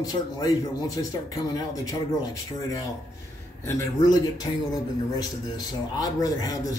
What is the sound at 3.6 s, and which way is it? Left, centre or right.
A man's voice, centre.